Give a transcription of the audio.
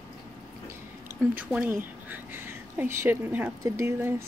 I'm 20. I shouldn't have to do this.